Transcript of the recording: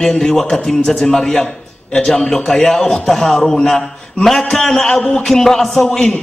Ndri wakati mdzadze Maryam yadjambilwa ka: يا أخت هارون ما كان أبوك امرأ سوء